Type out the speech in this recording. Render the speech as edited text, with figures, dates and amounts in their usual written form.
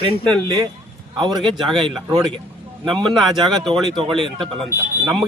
ಫ್ರಂಟ್ನಲ್ಲಿ ಅವ್ರಿಗೆ ಜಾಗ ಇಲ್ಲ ರೋಡ್ಗೆ. ನಮ್ಮನ್ನ ಆ ಜಾಗ ತಗೊಳ್ಳಿ ತಗೊಳ್ಳಿ ಅಂತ ಬಲಂತ ನಮ್ಗೆ.